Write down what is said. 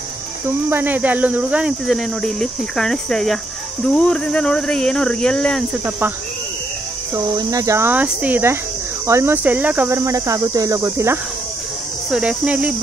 ತುಂಬಾ ಇದೆ. ಅಲ್ಲೊಂದು ಹುಡುಗ ನಿಂತಿದ್ದಾನೆ ನೋಡಿ ಇಲ್ಲಿ, ಇಲ್ಲಿ ಕಾಣಿಸ್ತಾ ಇದೆಯಾ? ದೂರದಿಂದ ನೋಡಿದ್ರೆ ಏನೋ ರಿಯಲ್ಲೇ ಅನ್ಸುತ್ತಪ್ಪ. ಸೊ ಇನ್ನೂ ಜಾಸ್ತಿ ಇದೆ, ಆಲ್ಮೋಸ್ಟ್ ಎಲ್ಲ ಕವರ್ ಮಾಡೋಕ್ಕಾಗುತ್ತೋ ಇಲ್ಲೋ ಗೊತ್ತಿಲ್ಲ. So definitely.